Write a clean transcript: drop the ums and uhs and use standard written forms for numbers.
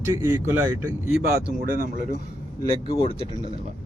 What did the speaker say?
ഈക്വലായിട്ട് ഈ ഭാഗത്തും കൂടെ നമ്മളൊരു ലെഗ് കൊടുത്തിട്ടുണ്ടെന്നുള്ള.